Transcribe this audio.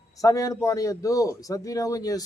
సమయాన్ని పోనీయొద్దు, సద్వినియోగం చేసుకో.